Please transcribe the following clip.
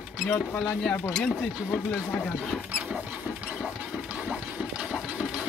Nieodpalanie albo więcej, czy w ogóle zagada.